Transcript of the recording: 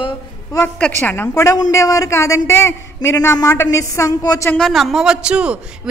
ఒక్క క్షణం కూడా ఉండేవారు కాదంటే మీరు నా మాట నిస్సంకోచంగా నమ్మవచ్చు.